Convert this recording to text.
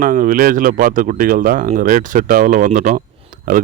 நாங்கள் வில்லேஜில் பார்த்த குட்டிகள் தான். அங்கே ரேட் செட் ஆகல வந்துட்டோம். அதுக்கு.